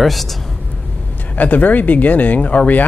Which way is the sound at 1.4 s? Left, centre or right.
Left.